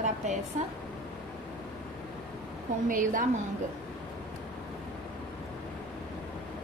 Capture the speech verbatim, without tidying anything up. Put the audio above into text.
Da peça com o meio da manga.